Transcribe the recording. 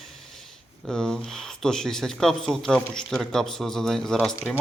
160 капсул, треба по 4 капсули за день, за раз приймати.